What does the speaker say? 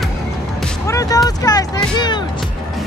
What are those guys? They're huge.